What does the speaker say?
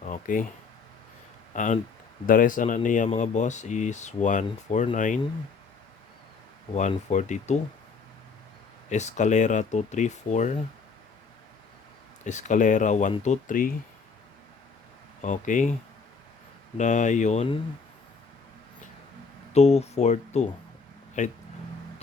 Okay. And the rest ana niya, mga boss, is 149, 142, Escalera 234, Escalera 123. Okay. Dayon 242 ay.